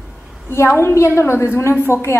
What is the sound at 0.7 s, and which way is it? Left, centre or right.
A woman's voice, left.